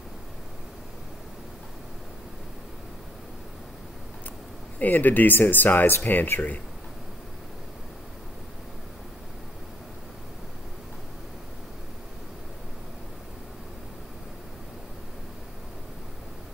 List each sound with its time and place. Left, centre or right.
4.7 s speech: left